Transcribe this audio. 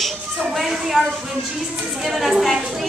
So when Jesus has given us that clean